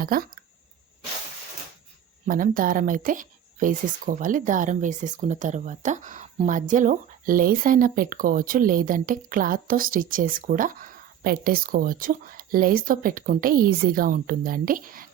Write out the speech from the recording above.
మనం దారం అయితే వేసేసుకోవాలి. దారం వేసేసుకున్న తర్వాత మధ్యలో లేస్ అయినా పెట్టుకోవచ్చు, లేదంటే క్లాత్తో స్టిచ్ చేసి కూడా పెట్టేసుకోవచ్చు. లేస్తో పెట్టుకుంటే ఈజీగా ఉంటుందండి.